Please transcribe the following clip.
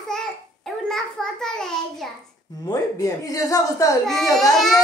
Hacer una foto de ellas. Muy bien. Y si os ha gustado el vídeo, darle.